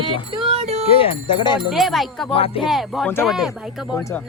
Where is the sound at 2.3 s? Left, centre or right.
Centre.